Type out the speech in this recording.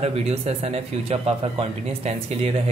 Video session है future perfect continuous tense के लिए रहे।